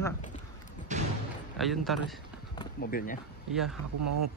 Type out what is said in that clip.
Ayo ntar. Mobilnya. Iya, aku mau.